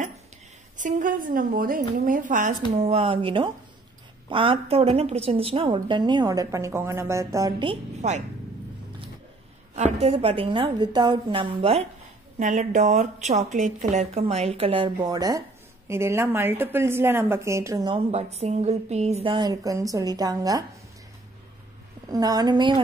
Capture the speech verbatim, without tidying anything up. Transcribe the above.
சிங்கிள்ஸ்னும் போது இன்னுமே fast move ஆகிடும். பார்த்த உடனே பிடிச்சிருந்துச்சுன்னா உடனே ஆர்டர் பண்ணிக்கோங்க. Number thirty five. அடுத்தது பார்த்தீங்கன்னா வித்தவுட் நம்பர், நல்ல டார்க் சாக்லேட் கலருக்கு mile colour border. இதெல்லாம் மல்டிபிள்ஸில் நம்ம கேட்டிருந்தோம், but single piece தான் இருக்குன்னு சொல்லிட்டாங்க. நானுமே.